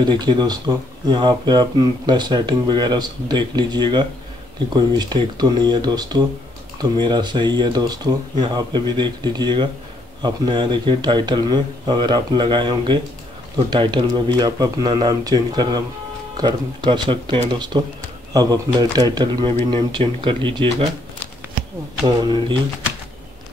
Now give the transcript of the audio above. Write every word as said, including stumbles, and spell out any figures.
देखिए दोस्तों, यहाँ पे आप अपना सेटिंग वगैरह सब देख लीजिएगा कि कोई मिस्टेक तो नहीं है दोस्तों। तो मेरा सही है दोस्तों। यहाँ पे भी देख लीजिएगा अपने यहाँ देखिए टाइटल में अगर आप लगाए होंगे तो टाइटल में भी आप अपना नाम चेंज करना कर कर सकते हैं दोस्तों। आप अपने टाइटल में भी नेम चेंज कर लीजिएगा, ओनली।